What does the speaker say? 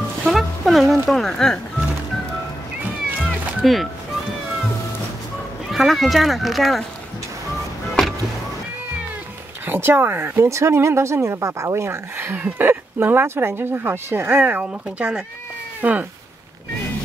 好了，不能乱动了啊。嗯。好了，回家了，回家了。还叫啊？连车里面都是你的粑粑味啊！能拉出来就是好事啊！我们回家了。嗯。